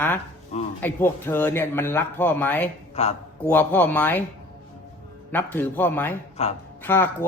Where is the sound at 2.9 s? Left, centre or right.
Left.